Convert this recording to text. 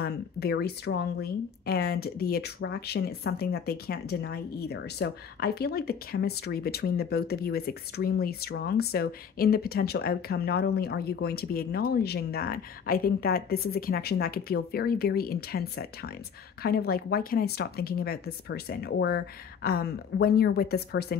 very strongly, and the attraction is something that they can't deny either. So I feel like the chemistry between the both of you is extremely strong. So in the potential outcome, not only are you going to be acknowledging that, I think that this is a connection that could feel very, very intense at times. Kind of like, why can't I stop thinking about this person? Or when you're with this person,